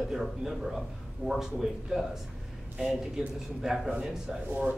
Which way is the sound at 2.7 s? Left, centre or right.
Centre.